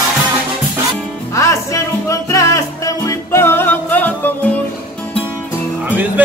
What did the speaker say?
Hacen un contraste muy poco común. A mis